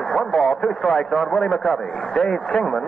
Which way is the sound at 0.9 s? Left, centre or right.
Centre.